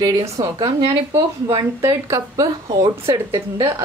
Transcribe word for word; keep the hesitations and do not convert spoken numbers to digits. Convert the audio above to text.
Ingredients നോക്കാം. ഞാനിപ്പോൾ one third cup oats എടുത്തിട്ടുണ്ട്.